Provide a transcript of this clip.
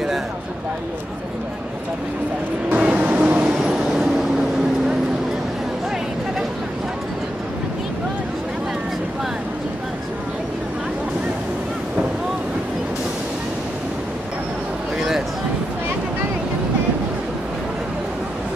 At that. Look at this.